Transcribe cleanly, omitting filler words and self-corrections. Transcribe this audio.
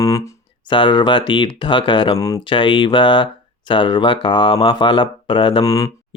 सर्वतीर्थकरं चैव सर्वकामफलप्रदं।